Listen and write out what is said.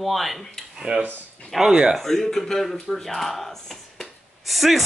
One. Yes. Oh yeah. Are you a competitive person? Yes. 6.